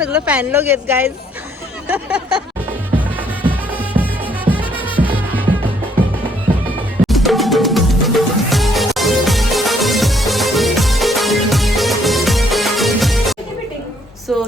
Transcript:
सगळं फॅन लोक आहेत गाईज. सो.